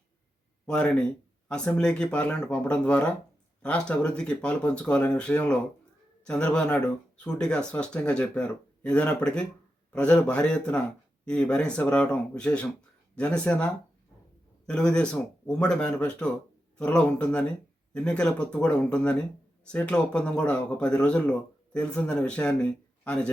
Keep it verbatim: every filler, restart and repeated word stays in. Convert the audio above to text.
వారిని అసెంబ్లీకి, పార్లమెంట్ పంపడం ద్వారా రాష్ట్ర అభివృద్ధికి పాలు పంచుకోవాలనే విషయంలో చంద్రబాబు నాయుడు సూటిగా, స్పష్టంగా చెప్పారు. ఏదైనప్పటికీ ప్రజలు భారీ ఎత్తున ఈ బహిరంగ సభ రావడం విశేషం. జనసేన, తెలుగుదేశం ఉమ్మడి మేనిఫెస్టో త్వరలో ఉంటుందని, ఎన్నికల పొత్తు కూడా ఉంటుందని, సీట్ల ఒప్పందం కూడా ఒక పది రోజుల్లో తేలుతుందనే విషయాన్ని ఆయన.